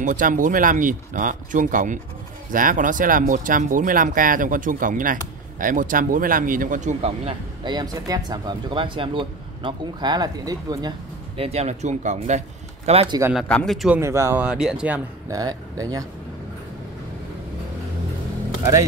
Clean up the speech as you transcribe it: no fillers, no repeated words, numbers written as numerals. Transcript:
145.000. Đó, chuông cổng. Giá của nó sẽ là 145k trong con chuông cổng như này. Đấy, 145.000 trong con chuông cổng như này. Đây em sẽ test sản phẩm cho các bác xem luôn. Nó cũng khá là tiện ích luôn nhá. Lên cho em là chuông cổng đây. Các bác chỉ cần là cắm cái chuông này vào điện cho em này. Đấy, đây nhá. Ở đây.